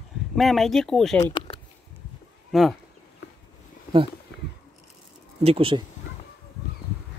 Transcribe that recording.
Мама, иди кушай. На. На. Иди кушай.